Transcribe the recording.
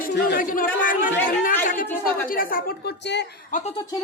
একজন অসহায় কন্যা, যাকে প্রতিবেশীরা সাপোর্ট করছে, অথচ ছেলে।